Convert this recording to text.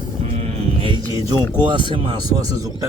এই যে জোঁকও আছে, মাছও আছে, জোঁকটা।